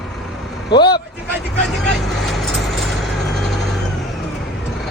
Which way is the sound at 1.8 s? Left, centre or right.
Centre.